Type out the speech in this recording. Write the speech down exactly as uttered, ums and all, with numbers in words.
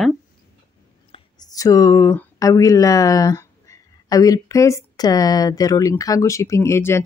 So I will uh, I will paste uh, the rolling cargo shipping agent.